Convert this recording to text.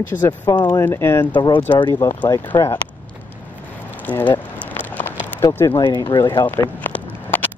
Branches have fallen and the roads already look like crap. Yeah, that built-in light ain't really helping.